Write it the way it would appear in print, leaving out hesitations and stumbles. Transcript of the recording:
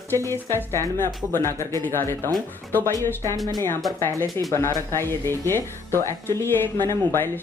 चलिए इसका स्टैंड मैं आपको बना करके दिखा देता हूँ। तो भाई ये स्टैंड मैंने यहाँ पर पहले से ही बना रखा है, ये देखिए। तो एक्चुअली ये एक मैंने मोबाइल